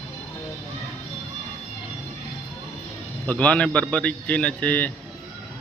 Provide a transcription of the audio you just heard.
ભગવાને બર્બરીકજીને છે.